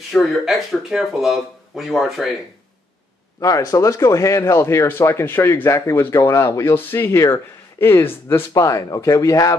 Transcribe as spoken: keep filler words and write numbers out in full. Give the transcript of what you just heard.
Sure you're extra careful of when you are training. All right, so let's go handheld here so I can show you exactly what's going on. What you'll see here is the spine, okay? We have